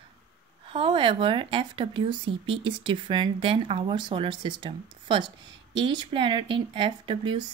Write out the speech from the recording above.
However, FWCP is different than our solar system. First, each planet in FWCP